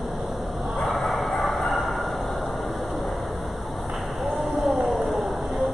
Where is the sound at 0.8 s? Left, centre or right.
Centre.